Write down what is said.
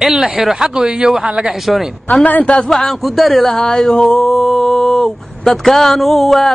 In la xidho xaq weeyo waxaan laga xishoonayn. Anna intaas waxaan ku dari lahaayow dadkaanu waa.